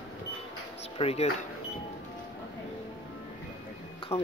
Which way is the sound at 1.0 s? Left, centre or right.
Left.